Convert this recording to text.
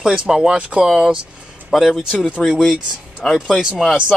Replace my washcloths about every 2 to 3 weeks. I replace my